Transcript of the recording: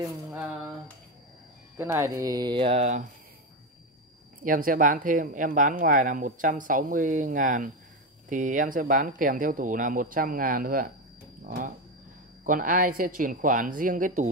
Cái này thì em sẽ bán thêm, em bán ngoài là 160.000 thì em sẽ bán kèm theo tủ là 100.000 thôi ạ. Đó. Còn ai sẽ chuyển khoản riêng cái tủ.